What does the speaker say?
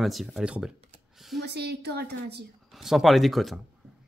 Elle est trop belle. Moi, c'est Élector alternative. Sans parler des cotes, hein.